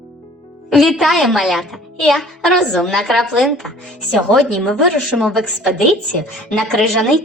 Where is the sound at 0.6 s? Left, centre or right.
Centre.